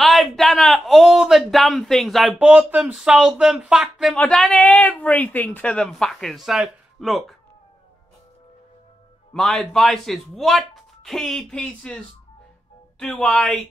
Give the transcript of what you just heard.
I've done all the dumb things. I bought them, sold them, fucked them. I've done everything to them fuckers. So, look, my advice is, what key pieces do I